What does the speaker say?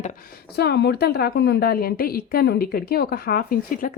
So ఆ ముడతలు రాకుండా ఉండాలి అంటే ఇక్కడ నుండి ఇక్కడికి ఒక హాఫ్ ఇంచ్ ఇట్లా.